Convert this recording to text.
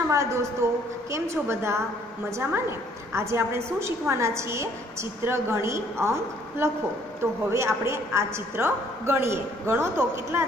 બાળ દોસ્તો, કેમ છો બધા? મજામાં ને? આજે આપણે શું શીખવાના છીએ? ચિત્ર ગણી અંક લખો. તો હવે આપણે આ ચિત્ર ગણીએ. ગણો તો કેટલા?